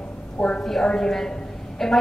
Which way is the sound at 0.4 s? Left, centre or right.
Left.